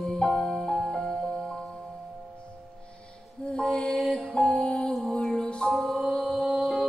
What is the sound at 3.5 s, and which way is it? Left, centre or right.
Music, left.